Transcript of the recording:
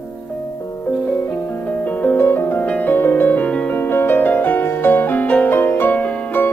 (no speech)